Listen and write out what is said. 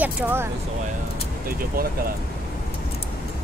入咗啊！冇所謂啊，對住波得㗎啦。